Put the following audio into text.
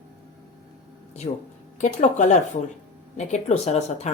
જુઓ, કેટલો કલરફુલ ને કેટલું સરસ અથાણું.